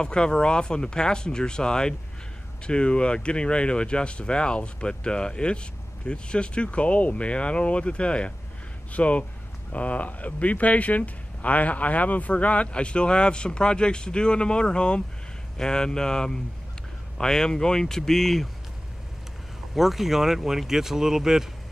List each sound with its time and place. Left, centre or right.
0.0 s speech: centre
19.7 s speech: centre